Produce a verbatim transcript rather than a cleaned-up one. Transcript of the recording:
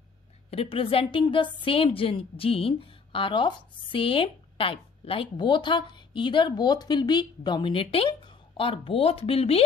representing the same gene, gene are of same type. Like both are, either both will be dominating or both will be.